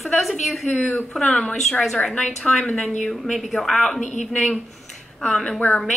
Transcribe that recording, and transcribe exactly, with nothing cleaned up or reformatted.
For those of you who put on a moisturizer at nighttime and then you maybe go out in the evening um, and wear